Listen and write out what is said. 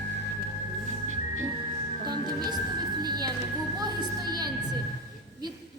Там, де місто Вифліємі, в убогій стоєнці, від